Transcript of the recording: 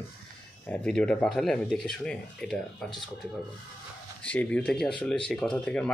ভিডিওটা পাঠালে আমি দেখে শুনে এটা পারচেস করতে পারবো। সেই ভিউ থেকে আসলে সেই কথা থেকে।